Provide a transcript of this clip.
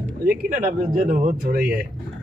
यकीनन अब जो वो थोड़ा ही है।